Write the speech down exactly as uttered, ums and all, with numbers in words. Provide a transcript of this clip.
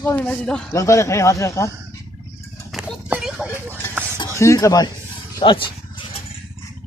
लगता है हाथ रखा। ठीक है भाई, अच्छा।